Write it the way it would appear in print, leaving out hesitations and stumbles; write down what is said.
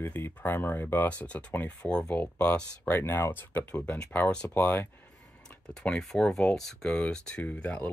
The primary bus, it's a 24 volt bus. Right now it's hooked up to a bench power supply. The 24 volts goes to that little